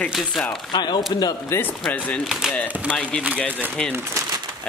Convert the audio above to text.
Check this out. I opened up this present that might give you guys a hint.